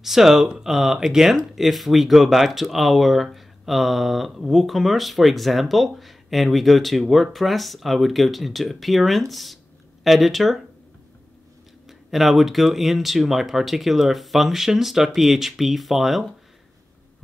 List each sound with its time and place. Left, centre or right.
0.0 s speech: centre
12.1 s speech: centre